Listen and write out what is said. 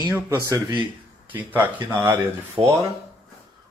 Para servir quem está aqui na área de fora.